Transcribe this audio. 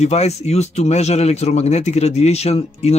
Device used to measure electromagnetic radiation in